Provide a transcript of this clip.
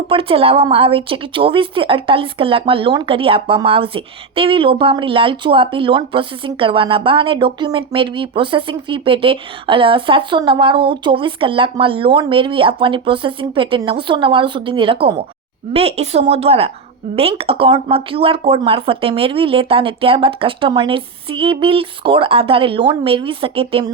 ઉપર ચલાવવામાં આવે છે કે 24થી 48 કલાકમાં લોન કરી આપવામાં આવશે તેવી લોભામણી લાલચો આપી લોન પ્રોસેસિંગ કરવાના બહાને ડોક્યુમેન્ટ મેળવી પ્રોસેસિંગ ફી પેટે 799, 24 કલાકમાં લોન મેળવી આપવાની પ્રોસેસિંગ પેટે 999 સુધીની રકમો બે ઇસમો દ્વારા બેંક એકાઉન્ટમાં ક્યુઆર કોડ મારફતે મેળવી લેતા અને ત્યારબાદ કસ્ટમરને સિબિલ સ્કોર આધારે લોન મેળવી શકે તેમ.